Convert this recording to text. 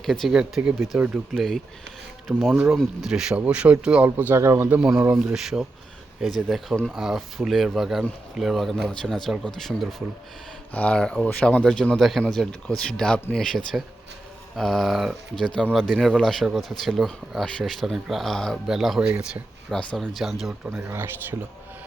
কেচি গেট থেকে ভিতরে ঢুকলেই একটু মনোরম দৃশ্য, অবশ্য একটু অল্প জায়গার মধ্যে মনোরম দৃশ্য। এই যে দেখুন ফুলের বাগান, ফুলের বাগান হচ্ছে ন্যাচারাল কত সুন্দর ফুল। আর অবশ্য আমাদের জন্য দেখেন যে কচি ডাব নিয়ে এসেছে। আর যেহেতু আমরা দিনের বেলা আসার কথা ছিল, আসতে আসতে অনেক বেলা হয়ে গেছে, রাস্তা অনেক যানজট, অনেক রাশ ছিল।